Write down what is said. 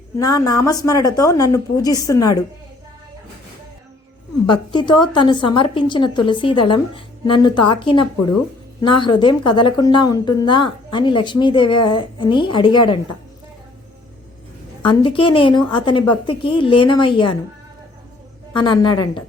నా నామస్మరణతో నన్ను పూజిస్తున్నాడు. భక్తితో తను సమర్పించిన తులసీదళం నన్ను తాకినప్పుడు నా హృదయం కదలకుండా ఉంటుందా అని లక్ష్మీదేవిని అడిగాడంట. అందుకే నేను అతని భక్తికి లీనమయ్యాను అని అన్నాడంట.